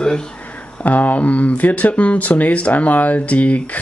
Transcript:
Wir tippen zunächst einmal die